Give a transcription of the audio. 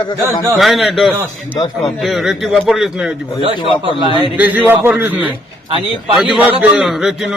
नाही नाही, डस. ते रेती वापरलीच नाही अजिबात. डस वापरला आहे, रेती देशी वापरलीच नाही. आणि पाणी अजिबात झालं कमी. रेती.